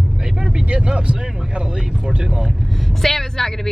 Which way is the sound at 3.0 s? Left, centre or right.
Centre.